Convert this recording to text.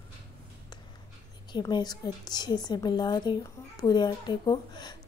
देखिए मैं इसको अच्छे से मिला रही हूँ पूरे आटे को।